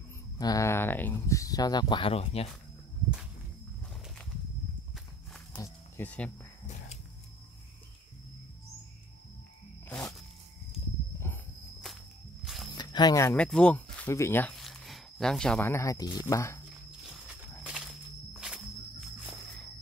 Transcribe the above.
Lại cho ra quả rồi nhé. Thử xem. 2.000 mét vuông quý vị nhá. Đang chào bán là 2 tỷ 3.